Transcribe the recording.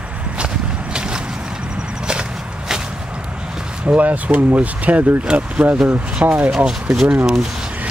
The last one was tethered up rather high off the ground.